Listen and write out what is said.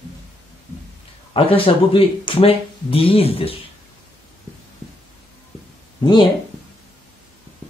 Arkadaşlar bu bir küme değildir. Niye?